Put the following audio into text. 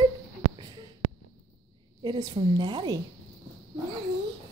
It is from Natty. Natty?